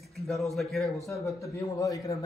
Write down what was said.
Darvozalar kerak bo'lsa, albatta bemalol ekranda.